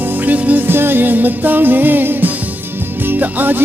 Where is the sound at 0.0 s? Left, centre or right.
Right.